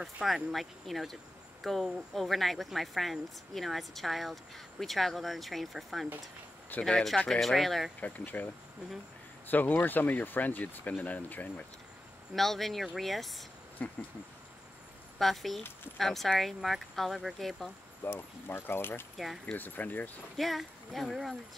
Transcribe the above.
For fun, like, you know, to go overnight with my friends, you know, as a child. We traveled on a train for fun. In our So they had a truck and trailer. Truck and trailer. Mm-hmm. So who were some of your friends you'd spend the night on the train with? Melvin Urias, Buffy, I'm sorry, Mark Oliver Gable. Oh, Mark Oliver? Yeah. He was a friend of yours? Yeah, we were on the